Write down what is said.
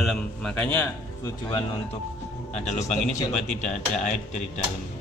Makanya tujuan untuk ada lubang ini supaya tidak ada air dari dalam.